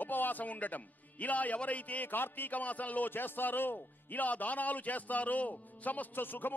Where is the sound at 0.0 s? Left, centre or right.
Left.